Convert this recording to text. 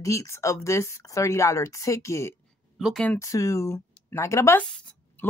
Deets of this $30 ticket, looking to not get a bust.